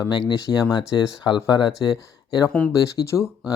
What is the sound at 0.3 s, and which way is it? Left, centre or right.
Speech, left.